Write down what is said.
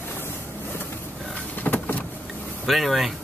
But anyway,